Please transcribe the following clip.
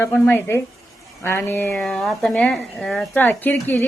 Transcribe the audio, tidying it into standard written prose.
पण माहित आहे. आणि आता मी खीर केली.